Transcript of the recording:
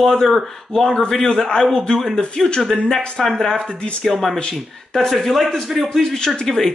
Other longer video that I will do in the future the next time that I have to descale my machine. That's it. If you like this video, please be sure to give it a